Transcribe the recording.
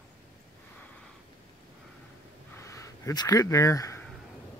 It's getting there.